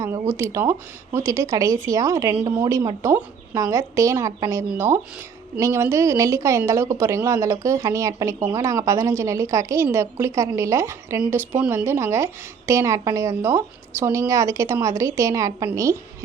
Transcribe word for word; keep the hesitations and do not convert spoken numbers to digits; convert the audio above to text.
நாங்கள் ஊற்றிட்டோம். ஊற்றிட்டு கடைசியாக ரெண்டு மூடி மட்டும் நாங்கள் தேன் ஆட் பண்ணியிருந்தோம். நீங்கள் வந்து நெல்லிக்காய் எந்த அளவுக்கு போடுறீங்களோ அந்தளவுக்கு ஹனி ஆட் பண்ணிக்கோங்க. நாங்கள் பதினஞ்சு நெல்லிக்காய்க்கு இந்த குழிக்கரண்டியில் ரெண்டு ஸ்பூன் வந்து நாங்கள் தேன் ஆட் பண்ணியிருந்தோம். ஸோ நீங்கள் அதுக்கேற்ற மாதிரி தேனை ஆட் பண்ணி.